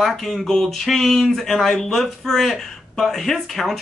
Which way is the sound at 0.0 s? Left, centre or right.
Centre.